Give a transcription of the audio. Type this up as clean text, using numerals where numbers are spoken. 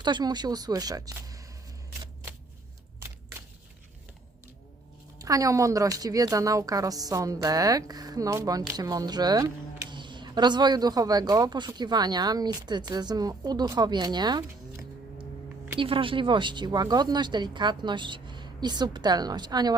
Ktoś musi usłyszeć. Anioł mądrości, wiedza, nauka, rozsądek. No, bądźcie mądrzy. Rozwoju duchowego, poszukiwania, mistycyzm, uduchowienie i wrażliwości, łagodność, delikatność i subtelność. Anioł